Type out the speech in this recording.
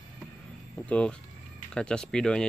Untuk kaca speedonya.